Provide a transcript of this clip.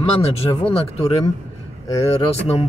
Mamy drzewo, na którym rosną